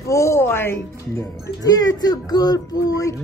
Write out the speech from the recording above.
Boy. No. That's a good boy.